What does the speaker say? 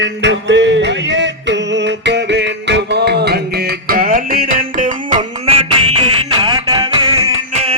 வேண்டும், தாயே கூப்ப வேண்டும். அங்கே காலிரண்டும் முன்னடியை நாட வேண்டும்.